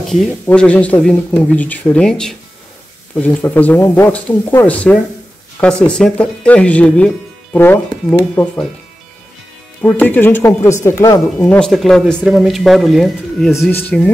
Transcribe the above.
Aqui, hoje a gente está vindo com um vídeo diferente. A gente vai fazer um unboxing de um Corsair K60 RGB Pro Low Profile. Por que que a gente comprou esse teclado? O nosso teclado é extremamente barulhento e existem